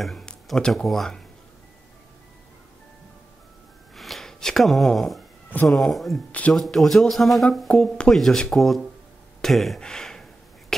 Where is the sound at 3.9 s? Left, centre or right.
Centre.